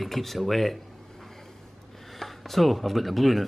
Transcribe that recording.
It keeps it wet. So I've got the blue